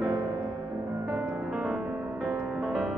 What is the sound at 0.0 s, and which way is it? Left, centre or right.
Music, right.